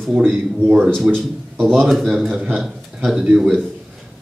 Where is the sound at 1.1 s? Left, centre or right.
Centre.